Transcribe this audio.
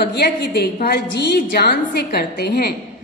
बगिया की देखभाल जी जान से करते हैं।